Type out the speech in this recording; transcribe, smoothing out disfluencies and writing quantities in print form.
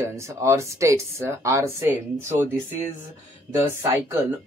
Or states are same. So this is the cycle.